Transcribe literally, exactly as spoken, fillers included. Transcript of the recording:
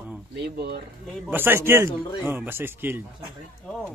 Labor. Labor. Basta skilled. Oh, basta skilled. Oo.